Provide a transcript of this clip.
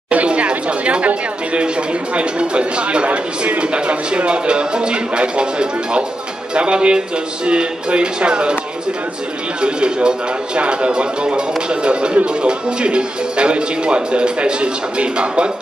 度同场交锋，面对雄鹰派出本季要来第四度担纲先发的后劲来挂帅主投。台八天则是推上了前一次领子199球拿下的完投完封胜的本土投手顾俊麟，来为今晚的赛事强力把关。